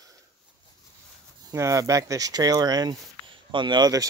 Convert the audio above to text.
Back this trailer in on the other